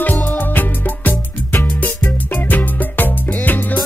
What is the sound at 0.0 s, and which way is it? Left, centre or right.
Music, left.